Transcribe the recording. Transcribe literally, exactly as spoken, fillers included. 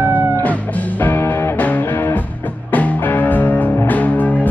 (no speech)